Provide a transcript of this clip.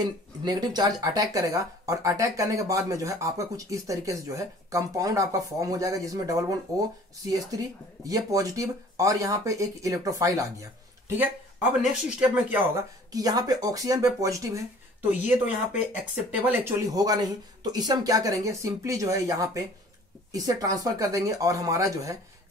Negative charge attack करेगा और attack करने के बाद में जो है आपका कुछ इस तरीके से जो है कंपाउंड आपका फॉर्म हो जाएगा, जिसमें double bond O CH3 ये पॉजिटिव और यहाँ पे एक इलेक्ट्रोफाइल आ गया, ठीक है। अब नेक्स्ट स्टेप में क्या होगा कि यहाँ पे ऑक्सीजन पे पॉजिटिव है तो ये तो यहाँ पे एक्सेप्टेबल एक्चुअली होगा नहीं, तो इसे हम क्या करेंगे, सिंपली जो है यहाँ पे इसे ट्रांसफर कर देंगे और हमारा जो है।